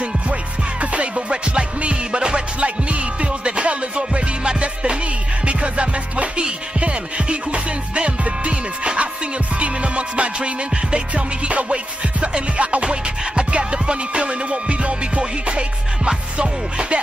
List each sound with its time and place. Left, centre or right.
0.0 s music: right